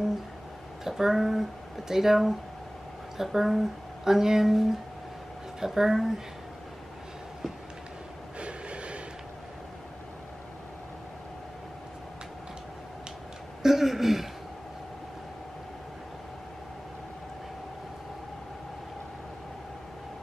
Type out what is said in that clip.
Pepper, potato, pepper, onion, pepper.